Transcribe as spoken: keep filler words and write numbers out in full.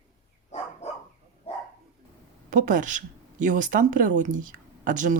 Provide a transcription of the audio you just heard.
По-перше, його стан природній, адже.